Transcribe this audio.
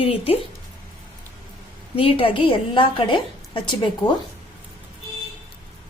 ಈ ರೀತಿ ನೀಟಾಗಿ ಎಲ್ಲ ಕಡೆ ಹಚ್ಚಬೇಕು.